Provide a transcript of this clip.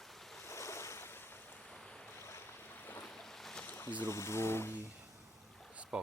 I zrób długi,